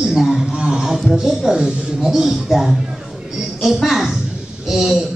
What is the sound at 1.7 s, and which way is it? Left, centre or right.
Speech, right.